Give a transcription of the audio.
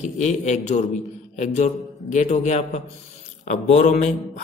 कि A XOR B, XOR gate हो गया आपका। अब बोरो में।